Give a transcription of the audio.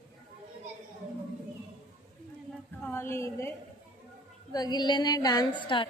ಎಲ್ಲ ಖಾಲಿ ಇದೆ. ಇವಾಗ ಇಲ್ಲೇನೆ ಡ್ಯಾನ್ಸ್ ಸ್ಟಾರ್ಟ್.